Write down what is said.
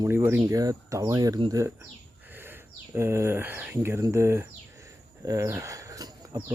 முனிவர் இங்கே தவம் இருந்து இங்கேருந்து அப்புறம்.